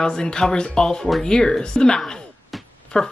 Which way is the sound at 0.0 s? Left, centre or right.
Centre.